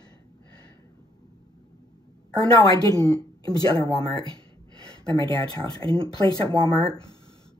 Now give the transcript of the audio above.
Or no, I didn't. It was the other Walmart by my dad's house. I didn't place at Walmart.